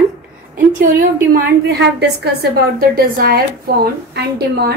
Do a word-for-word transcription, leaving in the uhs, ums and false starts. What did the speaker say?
In theory of demand, we have discussed about the desire, want and demand.